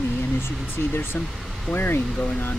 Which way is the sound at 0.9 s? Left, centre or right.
Left.